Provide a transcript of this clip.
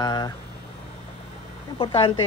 Importante.